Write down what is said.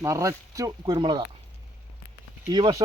നിറച്ചു കുരുമുളകാണ്. ഈ വർഷം.